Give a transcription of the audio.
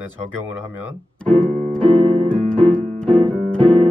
적용을 하면.